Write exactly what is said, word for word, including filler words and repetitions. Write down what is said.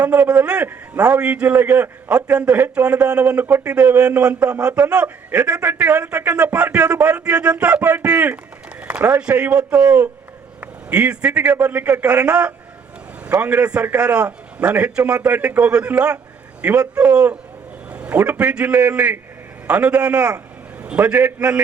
ಸಂದರ್ಭದಲ್ಲಿ ನಾವು ಈ ಜಿಲ್ಲೆಗೆ ಅತ್ಯಂತ ಹೆಚ್ಚು ಅನುದಾನವನ್ನು ಕೊಟ್ಟಿದ್ದೇವೆ ಎನ್ನುವಂತ ಮಾತನ್ನು ಎದೆ ತಟ್ಟಿ ಹೇಳ್ತಕ್ಕಂಥ ಪಾರ್ಟಿ ಅದು ಭಾರತೀಯ ಜನತಾ ಪಾರ್ಟಿ. ಪ್ರಾಯಶಃ ಇವತ್ತು ಈ ಸ್ಥಿತಿಗೆ ಬರ್ಲಿಕ್ಕೆ ಕಾರಣ ಕಾಂಗ್ರೆಸ್ ಸರ್ಕಾರ. ನಾನು ಹೆಚ್ಚು ಮಾತಾಡ್ಲಿಕ್ಕೆ ಹೋಗೋದಿಲ್ಲ. ಇವತ್ತು ಉಡುಪಿ ಜಿಲ್ಲೆಯಲ್ಲಿ ಅನುದಾನ ಬಜೆಟ್ನಲ್ಲಿ.